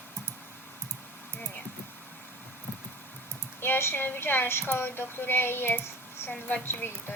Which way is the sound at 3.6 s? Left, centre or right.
Left.